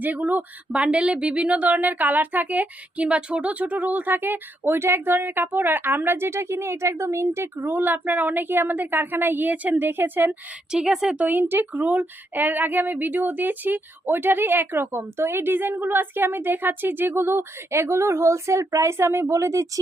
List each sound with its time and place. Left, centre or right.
0.0 s speech: right
10.7 s a woman's voice: centre
11.3 s speech: right